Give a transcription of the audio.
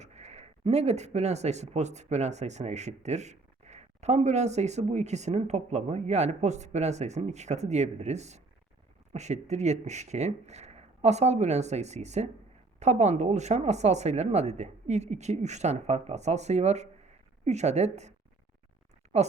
Negatif bölen sayısı pozitif bölen sayısına eşittir. Tam bölen sayısı bu ikisinin toplamı, yani pozitif bölen sayısının iki katı diyebiliriz. Eşittir 72. Asal bölen sayısı ise tabanda oluşan asal sayıların adedi. 1, 2, 3 tane farklı asal sayı var. 3 adet.